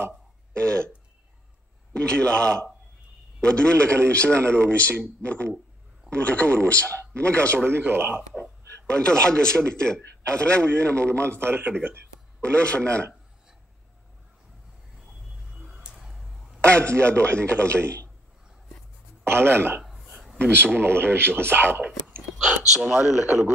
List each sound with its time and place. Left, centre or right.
0.5 s throat clearing: centre
2.0 s a man's voice: centre
7.6 s speech: right
8.8 s a man's voice: centre
11.0 s speech: right
12.4 s speech: centre
15.8 s a sound: centre
16.6 s a man's voice: centre
19.2 s speech: right
22.8 s speech: centre